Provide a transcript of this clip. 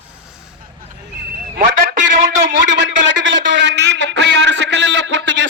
మొదటి రౌండ్ 300 అడుగుల దూరాన్ని 36 సెకండ్లలో పూర్తి.